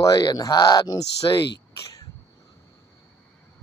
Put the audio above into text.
Playing hide and seek.